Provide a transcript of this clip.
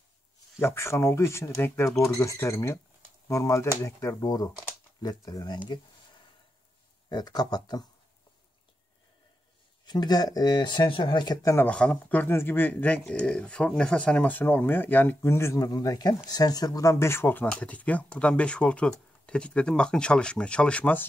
Yapışkan olduğu için renkler doğru göstermiyor. Normalde renkler doğru. LED'lerin rengi. Evet, kapattım. Şimdi de sensör hareketlerine bakalım. Gördüğünüz gibi renk, nefes animasyonu olmuyor. Yani gündüz modundayken sensör buradan 5 voltuna tetikliyor. Buradan 5 voltu tetikledim. Bakın çalışmıyor. Çalışmaz.